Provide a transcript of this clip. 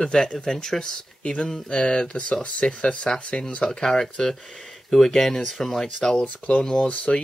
Ventress, even the sort of Sith assassin sort of character, who again is from like Star Wars Clone Wars. So